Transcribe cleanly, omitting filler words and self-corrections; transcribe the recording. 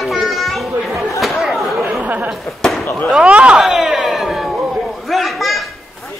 お。